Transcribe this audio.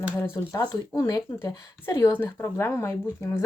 Результату й уникнути серйозних проблем у майбутньому.